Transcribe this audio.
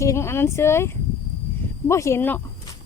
เห็นอันนั้นเซย บ่เห็นเนาะ